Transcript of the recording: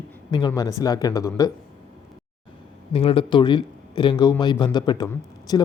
നിങ്ങൾ മനസ്സിലാക്കേണ്ടതുണ്ട്. നിങ്ങളുടെ തൊഴിൽ രംഗവുമായി ബന്ധപ്പെട്ടും ചില